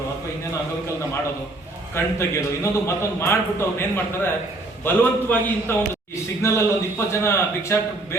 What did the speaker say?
ಅಥವಾ ಇನ್ನೇನೋ ಅಂಗವಿಕಲನ ಮಾಡೋದು, ಕಣ್ ತೆಗೆಯೋದು, ಇನ್ನೊಂದು ಮತ್ತೊಂದು ಮಾಡ್ಬಿಟ್ಟು ಅವ್ರನ್ನ ಏನ್ ಮಾಡ್ತಾರೆ, ಬಲವಂತವಾಗಿ ಇಂಥ ಒಂದು ಈ ಸಿಗ್ನಲ್ ಅಲ್ಲಿ ಒಂದು 20 ಜನ ಭಿಕ್ಷಾಟರು.